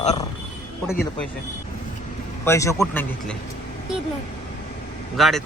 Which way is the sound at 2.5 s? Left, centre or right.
Centre.